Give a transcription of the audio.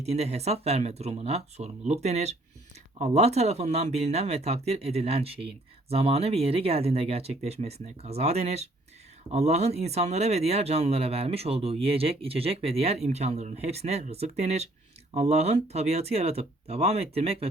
Gerektiğinde hesap verme durumuna sorumluluk denir. Allah tarafından bilinen ve takdir edilen şeyin zamanı ve yeri geldiğinde gerçekleşmesine kaza denir. Allah'ın insanlara ve diğer canlılara vermiş olduğu yiyecek, içecek ve diğer imkanların hepsine rızık denir. Allah'ın tabiatı yaratıp devam ettirmek ve